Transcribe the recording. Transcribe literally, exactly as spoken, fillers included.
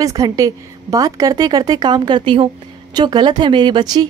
घंटे बात करते करते काम करती हो, जो गलत है मेरी बच्ची।